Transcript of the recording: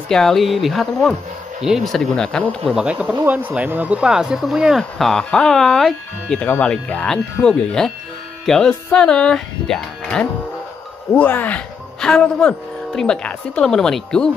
Sekali. Lihat teman-teman, ini bisa digunakan untuk berbagai keperluan selain mengangkut pasir tentunya. Hai, kita kembalikan mobilnya ke sana. Dan wah, halo teman-teman, terima kasih telah menemaniku.